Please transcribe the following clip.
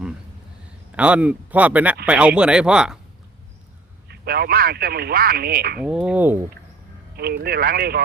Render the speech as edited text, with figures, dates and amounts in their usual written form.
เอาอันพ่อไปนะไปเอาเมื่อไหร่พ่อ ไปเอามาตั้งแต่มื้อวานนี่ โอ้ มือเรียกหลังเรียก